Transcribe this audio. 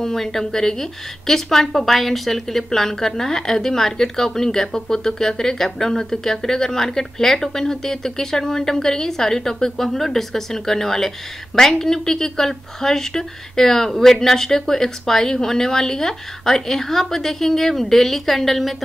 Momentum करेगी, किस point पर bye and cell के लिए प्लान करना है, यदि मार्केट का opening gap up हो तो क्या करे, गैप डाउन हो तो क्या करे, अगर market flat open होती है तो किस साइड मोमेंटम करेगी, इन सारी टॉपिक को हम लोग डिस्कशन करने वाले हैं। बैंक निफ्टी की कल फर्स्ट वेडनेसडे को एक्सपायरी होने वाली है और यहाँ पर देखेंगे डेली कैंडल में तो।